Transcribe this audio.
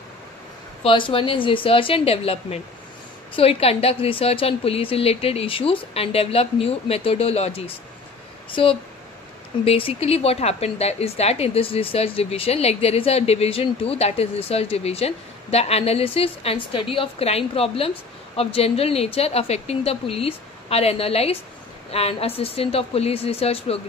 First one is research and development. So it conducts research on police related issues and develop new methodologies. So basically what happened that is that in this research division, like there is a division 2, that is research division, the analysis and study of crime problems of general nature affecting the police are analyzed, and assistant of police research